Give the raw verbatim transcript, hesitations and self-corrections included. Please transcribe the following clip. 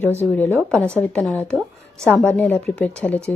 ఈరోజు వీడియోలో పనస విత్తనాలతో సాంబార్ని ఎలా ప్రిపేర్ చేయాలో.